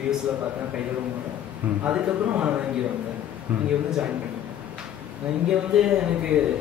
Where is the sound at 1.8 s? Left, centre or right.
Right.